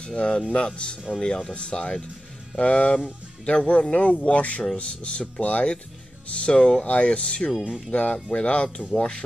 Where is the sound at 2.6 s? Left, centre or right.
Left.